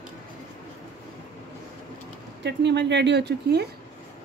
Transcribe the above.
चटनी हमारी रेडी हो चुकी है।